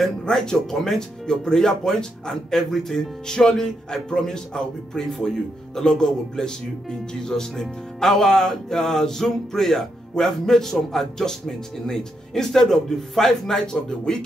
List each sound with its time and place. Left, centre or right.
0.2 s speech: left
2.5 s music: centre
3.5 s speech: centre
7.6 s music: centre
13.7 s speech: left